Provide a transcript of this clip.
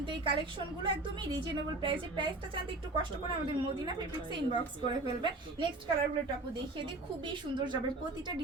এই কালেকশনগুলো একদমই রিজনেবল প্রাইসে। প্রাইসটা জানতে একটু কষ্ট করে আমাদের মদিনা ফেব্রিক্সে ইনবক্স করে ফেলবেন। নেক্সট কালারগুলো আপু দেখিয়ে দিই, খুবই সুন্দর যাবে প্রতিটা।